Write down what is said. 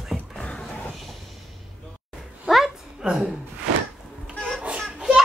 What?